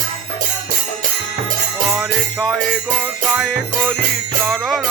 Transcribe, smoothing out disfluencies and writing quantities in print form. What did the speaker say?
পরে ছয় গোসাই করি চরণ।